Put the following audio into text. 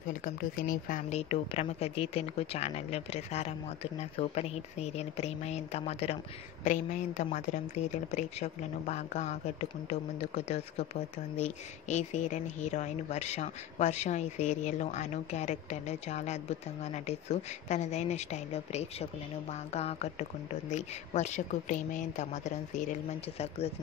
Welcome to cine family 2. ప్రముఖ G Telugu ఛానల్లో ప్రసారమవుతున్న super hit serial Prema Entha Madhuram. Prema Entha Madhuram serial ప్రేక్షకులను బాగా ఆకట్టుకుంటూ ముందుకు దూసుకుపోతుంది. ఈ సీరియల్ హీరోయిన్ వర్ష. వర్ష ఈ సీరియల్లో అను క్యారెక్టర్లో చాలా అద్భుతంగా నటిస్తూ తనదైన స్టైల్లో ప్రేక్షకులను బాగా ఆకట్టుకుంటుంది. వర్షకు ప్రేమ ఎంత మధురం సీరియల్ మంచి సక్సెస్.